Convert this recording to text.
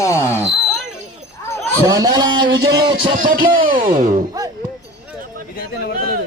సొనాల విజయంలో చప్పట్లు.